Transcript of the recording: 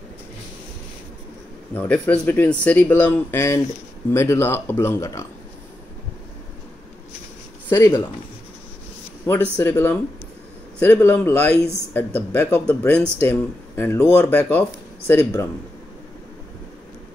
Now, difference between cerebellum and medulla oblongata. Cerebellum. What is cerebellum? Cerebellum lies at the back of the brainstem and lower back of cerebrum.